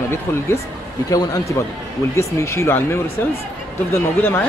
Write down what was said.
بيدخل الجسم بيكون antibody، والجسم يشيله على ال memory cells تفضل موجودة معاه.